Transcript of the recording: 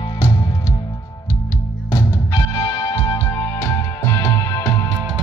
(no speech)